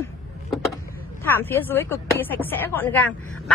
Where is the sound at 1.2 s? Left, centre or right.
Centre.